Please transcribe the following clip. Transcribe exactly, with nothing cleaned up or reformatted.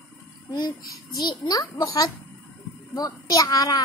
जी ना बहुत बहुत प्यारा।